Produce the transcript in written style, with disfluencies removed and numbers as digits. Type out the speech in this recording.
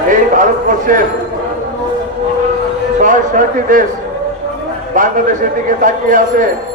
এই ভারতবর্ষের 6টি দেশ বাংলাদেশের দিকে তাকিয়ে আছে।